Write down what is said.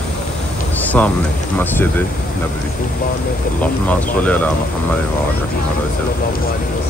सामने मस्जिद नबवी। अल्लाहुम्मा सल्ली अला मुहम्मद व आलि मुहम्मद।